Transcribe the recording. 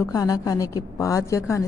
खाना खाने के बाद या खाने।